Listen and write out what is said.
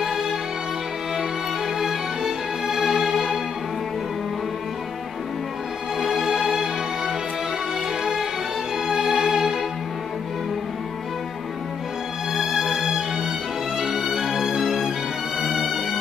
(no speech)